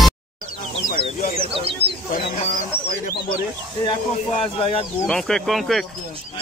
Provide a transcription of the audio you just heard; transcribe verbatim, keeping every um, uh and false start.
Come quick, come quick.